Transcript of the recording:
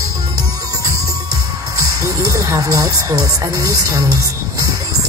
We even have live sports and news channels.